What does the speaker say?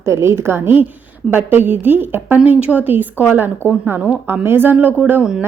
తెలియదు కానీ, బట్ ఇది ఎప్పటి నుంచో తీసుకోవాలనుకుంటున్నాను. అమెజాన్లో కూడా ఉన్నాయి.